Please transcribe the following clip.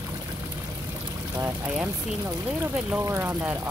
But I am seeing a little bit lower on that